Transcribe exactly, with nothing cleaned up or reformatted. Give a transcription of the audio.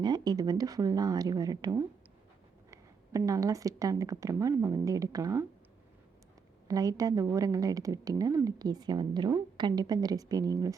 இது வந்து ஃபுல்லாக ஆறி வரட்டும். இப்போ நல்லா செட் ஆனதுக்கப்புறமா நம்ம வந்து எடுக்கலாம். லைட்டாக அந்த ஓரங்கள்லாம் எடுத்து விட்டிங்கன்னா நம்மளுக்கு ஈஸியாக வந்துடும். கண்டிப்பாக இந்த ரெசிபியை நீங்களும்.